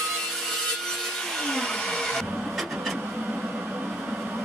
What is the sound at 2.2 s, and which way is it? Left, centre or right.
Vehicle, centre.